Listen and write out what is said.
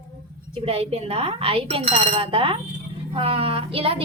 ఇప్పుడు అయిపోయిందా? అయిపోయిన తర్వాత ఇలా.